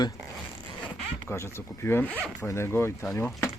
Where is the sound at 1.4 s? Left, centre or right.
Left.